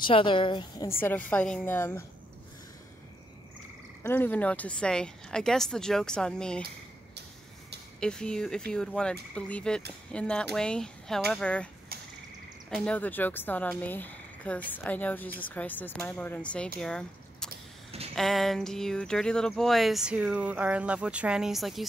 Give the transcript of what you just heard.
Other instead of fighting them. I don't even know what to say. I guess the joke's on me, if you would want to believe it in that way. However, I know the joke's not on me, because I know Jesus Christ is my Lord and Savior. And you dirty little boys who are in love with trannies, like you